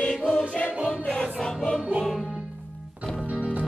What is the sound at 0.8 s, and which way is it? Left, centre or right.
Music, centre.